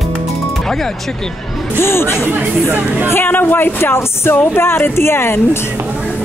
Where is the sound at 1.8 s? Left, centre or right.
Left.